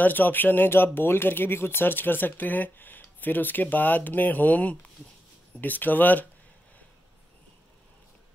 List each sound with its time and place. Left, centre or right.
0.0 s speech: left